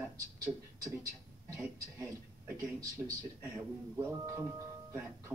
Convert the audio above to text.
To be head to head against Lucid Air. We welcome that.